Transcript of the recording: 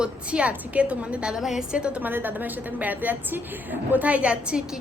করছি আজকে তোমাদের দাদাভাই এসেছে, তো তোমাদের দাদাভাইয়ের সাথে আমি বেড়াতে যাচ্ছি। কোথায় যাচ্ছি, কি